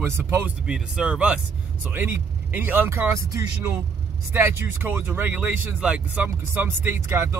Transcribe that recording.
Was supposed to be to serve us. So any unconstitutional statutes, codes, and regulations, like some states got